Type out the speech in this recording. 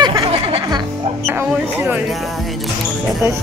面白い。私。